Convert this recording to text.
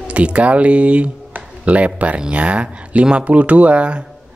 Dikali lebarnya 52.